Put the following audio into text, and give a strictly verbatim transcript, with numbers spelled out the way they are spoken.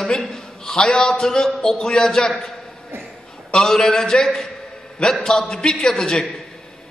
Hayatını okuyacak, öğrenecek ve tatbik edecek.